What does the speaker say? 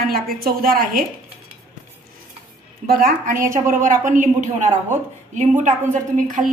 लागते, चवदार आहे बघा. आणि याच्याबरोबर आपण लिंबू ठेवणार आहोत. लिंबू टाकून जर तुम्ही खाल्ले.